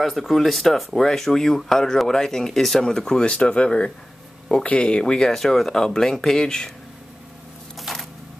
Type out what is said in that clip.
The coolest stuff, where I show you how to draw what I think is some of the coolest stuff ever. Okay, we gotta start with a blank page.